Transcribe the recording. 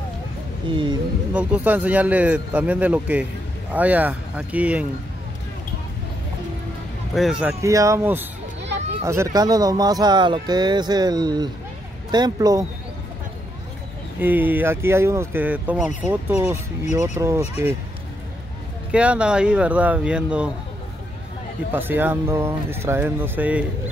Y nos gusta enseñarle también de lo que haya aquí en... Pues aquí ya vamos acercándonos más a lo que es el templo. Y aquí hay unos que toman fotos y otros que andan ahí, ¿verdad? Viendo y paseando, distrayéndose.